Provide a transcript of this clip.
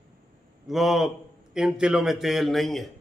वो इन तिलों में तेल नहीं है।